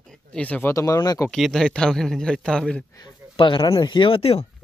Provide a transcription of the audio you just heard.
Y se fue a tomar una coquita, ahí está, miren, ya está, miren. Para agarrar energía, va, tío.